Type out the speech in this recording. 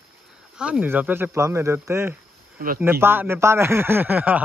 A ni zo pe se plo me de te. Ne pa, ne pa.